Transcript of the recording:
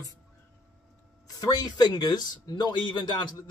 Three fingers, not even down to